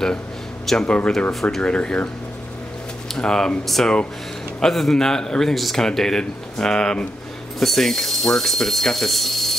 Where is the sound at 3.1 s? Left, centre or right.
Centre.